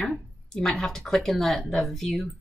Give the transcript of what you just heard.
You might have to click in the view.